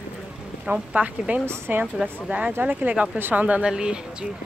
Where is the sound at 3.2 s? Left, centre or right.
Right.